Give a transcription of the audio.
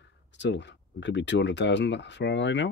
Still, it could be 200,000 for all I know.